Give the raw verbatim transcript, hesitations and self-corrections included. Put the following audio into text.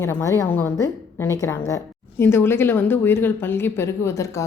மாதிரி அவங்க வந்து நினைக்கிறாங்க. இந்த உலகில் வந்து உயிர்கள் பல்கி பெருகுவதற்காக.